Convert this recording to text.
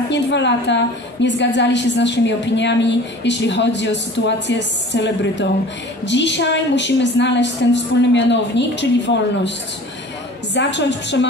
Ostatnie 2 lata nie zgadzali się z naszymi opiniami, jeśli chodzi o sytuację z celebrytą. Dzisiaj musimy znaleźć ten wspólny mianownik, czyli wolność. Zacząć przemawiać.